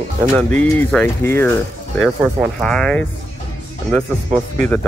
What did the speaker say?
And then these right here, the Air Force One highs. And this is supposed to be the